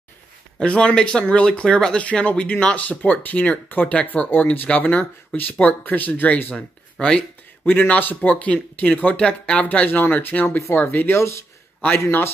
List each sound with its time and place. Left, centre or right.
0.6 s speech: centre
6.5 s speech: centre
7.6 s speech: left
9.8 s speech: left